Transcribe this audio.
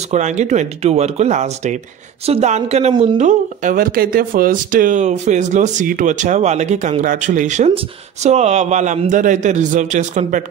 చేసుకోవడానికి 22 వరకు last date. So దానికన్నా ముందు ఎవరికైతే ఫస్ట్ ఫేజ్లో సీట్ వచ్చాయో వాళ్ళకి కంగ్రాచులేషన్స్. సో వాళ్ళందరూ అయితే రిజర్వ్ చేసుకొని.